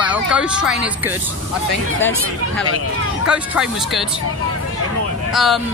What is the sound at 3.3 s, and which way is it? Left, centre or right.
Speech, centre.